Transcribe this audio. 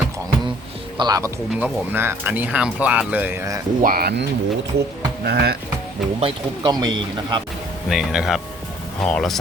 ของตลาดปทุมครับผมนะ อันนี้ห้ามพลาดเลยนะฮะหมูหวานหมูทุบนะฮะหมูไม่ทุบก็มีนะครับนี่นะครับ ห่อละ